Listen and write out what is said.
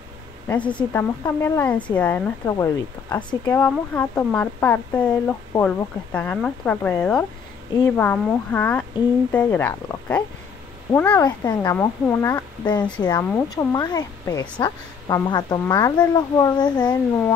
Necesitamos cambiar la densidad de nuestro huevito, así que vamos a tomar parte de los polvos que están a nuestro alrededor y vamos a integrarlo, ¿ok? Una vez tengamos una densidad mucho más espesa, vamos a tomar de los bordes de